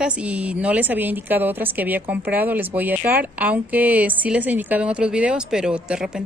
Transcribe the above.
Y no les había indicado otras que había comprado, les voy a indicar, aunque sí les he indicado en otros videos, pero de repente.